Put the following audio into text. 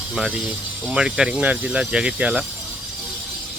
మాది ఉమ్మడి కరీంనగర్ జిల్లా జగిత్యాల.